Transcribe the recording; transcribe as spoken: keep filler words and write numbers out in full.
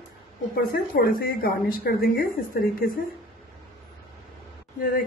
ऊपर से थोड़े से ये गार्निश कर देंगे इस तरीके से। ये।